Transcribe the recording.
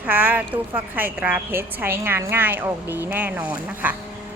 ค่ะตู้ฟักไข่ตราเพชรใช้งานง่ายออกดีแน่นอนนะคะ